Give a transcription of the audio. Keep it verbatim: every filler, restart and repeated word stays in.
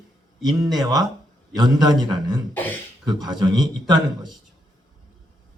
인내와 연단이라는 그 과정이 있다는 것이죠.